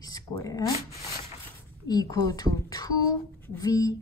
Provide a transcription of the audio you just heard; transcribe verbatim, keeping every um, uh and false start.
Square equal to two v.